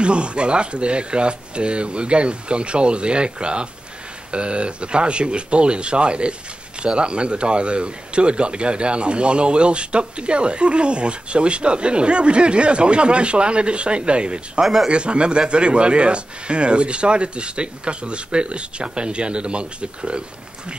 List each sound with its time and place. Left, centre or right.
0.0 s a man's voice: right
14.6 s speech: centre
14.9 s a man's voice: right